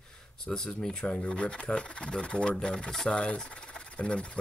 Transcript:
So this is me trying to rip cut the board down to size and then